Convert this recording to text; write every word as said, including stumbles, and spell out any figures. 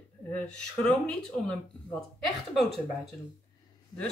Uh, schroom niet om er wat echte boter bij te doen. Dus.